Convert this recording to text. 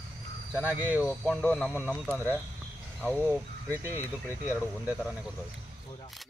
ಚೆನ್ನಾಗಿ ಒಪ್ಕೊಂಡು ನಮ್ಮನ್ನು ನಂಬ್ತಂದರೆ ಅವು ಪ್ರೀತಿ, ಇದು ಪ್ರೀತಿ ಎರಡು ಒಂದೇ ಥರನೇ ಕೊಡ್ತವೆ. ಹೌದಾ?